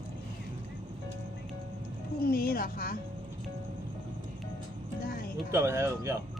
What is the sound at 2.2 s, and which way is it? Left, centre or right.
Speech, left.